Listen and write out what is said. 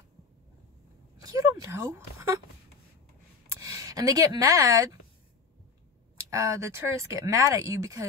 You don't know. And they get mad. The tourists get mad at you because